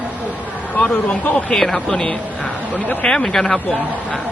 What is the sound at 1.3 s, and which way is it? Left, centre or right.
Speech, centre.